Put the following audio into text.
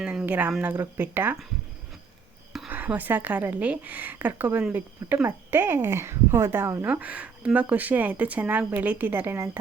ನನಗೆ ರಾಮನಗರಕ್ಕೆ ಬಿಟ್ಟ. ಹೊಸ ಕಾರಲ್ಲಿ ಕರ್ಕೊಬಂದು ಬಿಟ್ಬಿಟ್ಟು ಮತ್ತೆ ಹೋದ ಅವನು. ತುಂಬ ಖುಷಿ ಆಯಿತು, ಚೆನ್ನಾಗಿ ಬೆಳೀತಿದ್ದಾರೆ ನನ್ನ.